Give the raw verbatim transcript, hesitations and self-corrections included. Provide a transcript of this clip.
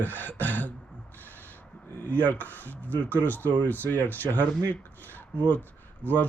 Як використовується як чагарник. От, в.